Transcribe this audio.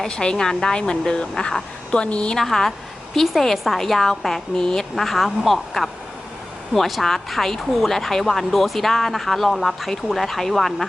ใช้งานได้เหมือนเดิมนะคะ ตัวนี้นะคะพิเศษสายยาว 8 เมตรนะคะ เหมาะกับ หัวชาร์จ Type 2 และ Type 1 Duosida นะคะรองรับ Type 2 และ Type 1 นะ